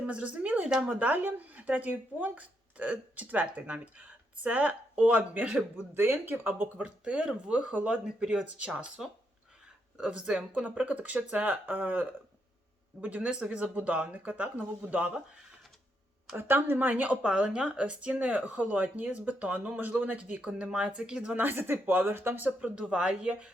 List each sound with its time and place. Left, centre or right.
0.0 s speech: centre; by 6.7 s right
6.7 s speech: centre
8.0 s speech: centre
10.0 s speech: centre
16.3 s speech: right
17.2 s speech: centre
21.3 s speech: right
22.9 s speech: centre